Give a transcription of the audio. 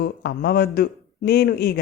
అమ్మవద్దు. నేను ఈ